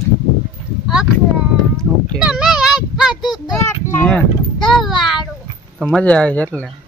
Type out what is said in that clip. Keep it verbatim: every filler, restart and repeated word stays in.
Okay. મેં આજ ખાધું તો. હે? દવાળું. તો મજા આવી છે એટલે.